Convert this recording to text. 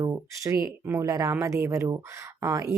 ಶ್ರೀ ಮೂಲ ರಾಮದೇವರು. ಈ.